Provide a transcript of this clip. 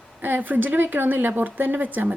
ഫ്രിഡ്ജിൽ വെക്കണമെന്നില്ല, പുറത്ത് തന്നെ വെച്ചാൽ മതി.